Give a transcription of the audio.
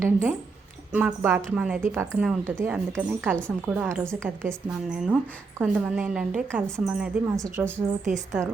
ఏంటంటే మాకు బాత్రూమ్ అనేది పక్కనే ఉంటుంది, అందుకని కలసం కూడా ఆ రోజే కదిపేస్తున్నాను నేను. కొంతమంది ఏంటంటే కలసం అనేది మరుసటి రోజు తీస్తారు.